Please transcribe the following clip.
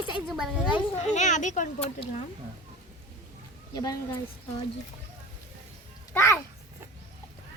Size பாருங்க guys. அண்ணே, அபி கொண்டு போட்டுடலாம். இங்க பாருங்க கைஸ், ராகி. காய்.